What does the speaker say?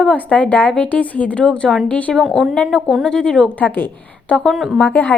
অবস্থায় ডায়াবেটিস, হৃদরোগ, জন্ডিস এবং অন্যান্য কোনো যদি রোগ থাকে তখন মাকে হাই।